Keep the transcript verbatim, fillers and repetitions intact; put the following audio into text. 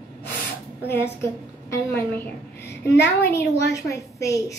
Okay, that's good. I don't mind my hair. And now I need to wash my face.